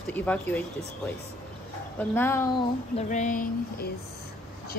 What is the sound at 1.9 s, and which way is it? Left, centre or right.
Speech, centre.